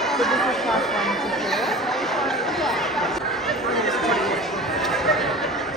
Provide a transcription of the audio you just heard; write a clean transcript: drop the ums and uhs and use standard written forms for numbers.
So this is class 1 to 4.